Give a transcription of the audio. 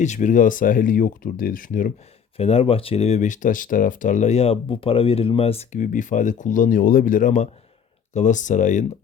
Hiçbir Galatasaraylı yoktur diye düşünüyorum. Fenerbahçeli ve Beşiktaş taraftarlar ya bu para verilmez gibi bir ifade kullanıyor olabilir ama Galatasaray'ın